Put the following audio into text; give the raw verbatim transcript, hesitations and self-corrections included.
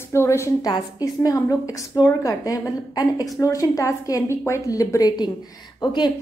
Exploration task, इसमें हम लोग एक्सप्लोर करते हैं, मतलब an exploration task can be quite liberating, okay.